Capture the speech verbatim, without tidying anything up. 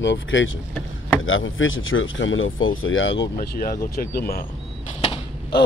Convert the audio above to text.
Notification. I got some fishing trips coming up, folks, so y'all go make sure y'all go check them out.